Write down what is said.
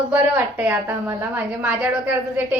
बरं वाटतंय आता मला, म्हणजे माझ्या डोक्यावरचं जे.